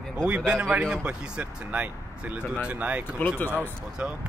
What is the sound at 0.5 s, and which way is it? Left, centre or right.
Speech, centre.